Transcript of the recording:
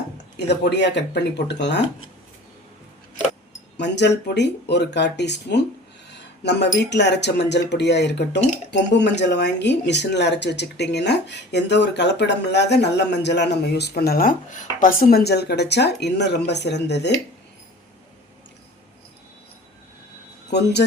இதை பொடியாக கட் பண்ணி போட்டுக்கலாம். மஞ்சள் பொடி ஒரு 1/4 டீஸ்பூன். நம்ம வீட்டில் அரைச்ச மஞ்சள் பொடியாக இருக்கட்டும். கொம்பு மஞ்சளை வாங்கி மிஷினில் அரைச்சி வச்சுக்கிட்டிங்கன்னா எந்த ஒரு கலப்படம் இல்லாத நல்ல மஞ்சளாக நம்ம யூஸ் பண்ணலாம். பசு மஞ்சள் கிடைச்சா இன்னும் ரொம்ப சிறந்தது. கொஞ்சம்.